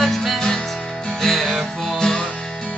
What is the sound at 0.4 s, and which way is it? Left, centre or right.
Music, centre.